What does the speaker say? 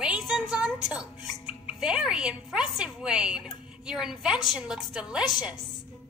Raisins on toast. Very impressive, Wayne. Your invention looks delicious.